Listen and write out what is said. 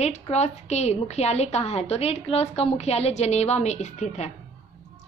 Red cross के मुख्यालय कहाँ है? तो रेड क्रॉस का मुख्यालय जनेवा में स्थित है।